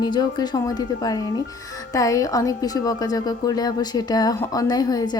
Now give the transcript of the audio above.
নিজেও ওকে সময় দিতে পারিনি, তাই অনেক বেশি বকাঝকা করলে আবার সেটা অন্যায় হয়ে যায়।